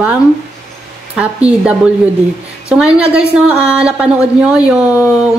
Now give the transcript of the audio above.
PWD. So ngayon nga guys, no, napanood nyo yung